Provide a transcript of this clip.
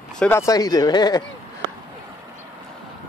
So that's how you do it.